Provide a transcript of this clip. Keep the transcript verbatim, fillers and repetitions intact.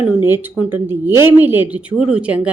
నువ్వు నేర్చుకుంటుంది ఏమీ లేదు చూడు చెంగా.